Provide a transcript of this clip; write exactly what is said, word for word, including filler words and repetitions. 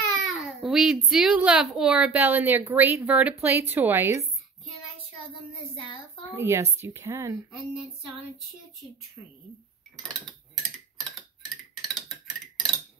We do love Orabelle and their great Vertiplay toys. Can I show them the xylophone? Yes, you can. And it's on a choo-choo train.